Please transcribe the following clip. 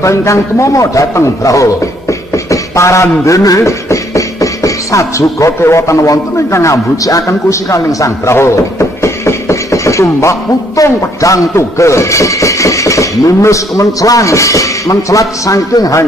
Ingkang tumomo dhateng Brahala. Parandene sajuga kewatan wonten ingkang ngambucikaken kusikaning Sang Brahala. Tumbak putung pedang tugel. Mimis menclang mencelat saking.